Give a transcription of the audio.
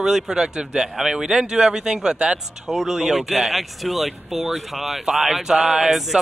Really productive day. I mean, we didn't do everything, but that's totally okay. We did X2 like 4 times. 5 times.